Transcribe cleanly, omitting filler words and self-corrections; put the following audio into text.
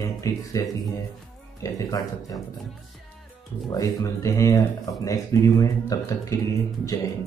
हैं, ट्रिक्स ऐसी हैं, कैसे काट सकते हैं पता नहीं। तो गाइस मिलते हैं अब नेक्स्ट वीडियो में, तब तक के लिए जय हिंद।